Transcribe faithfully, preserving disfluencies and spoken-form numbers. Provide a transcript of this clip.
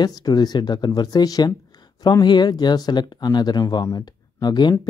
Yes to reset the conversation. From here just select another environment. Now again